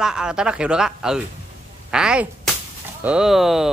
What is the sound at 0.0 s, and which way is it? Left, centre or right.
Speech, centre.